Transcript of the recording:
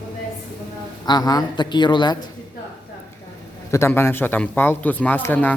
Ага, такий рулет. Так. То там, пане, що там, палтус, масляна.